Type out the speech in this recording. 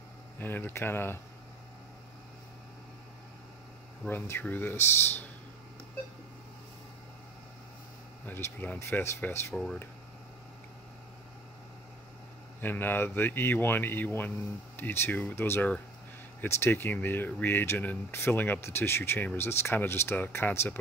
And it'll kind of run through this. I just put on fast forward. And the E1, E1, E2, those are, it's taking the reagent and filling up the tissue chambers. It's kind of just a concept.